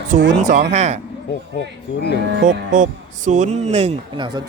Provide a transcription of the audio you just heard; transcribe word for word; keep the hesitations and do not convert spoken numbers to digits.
ศูนย์สองห้า หกหกศูนย์หนึ่ง หกหกศูนย์หนึ่งน่าสน